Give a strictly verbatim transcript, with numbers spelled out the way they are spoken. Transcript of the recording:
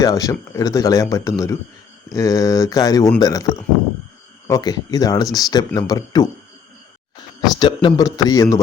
അത്യാവശ്യം എടുത്ത് കളയാൻ പറ്റുന്നൊരു കാര്യമുണ്ട് അതിനകത്ത്. ഓക്കെ, ഇതാണ് step number two. Step number three എന്ന്.